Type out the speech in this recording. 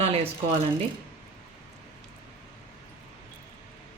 వేసుకోవాలండి.